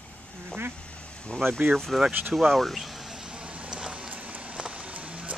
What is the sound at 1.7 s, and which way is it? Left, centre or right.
Speech, centre.